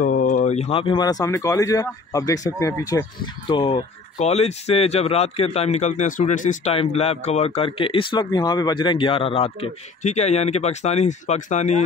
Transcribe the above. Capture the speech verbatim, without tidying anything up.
तो यहाँ पे हमारा सामने कॉलेज है, आप देख सकते हैं पीछे। तो कॉलेज से जब रात के टाइम निकलते हैं स्टूडेंट्स, इस time lab cover करके, इस वक्त यहाँ पे बज रहे हैं ग्यारह रात के, ठीक है, यानी कि पाकिस्तानी पाकिस्तानी।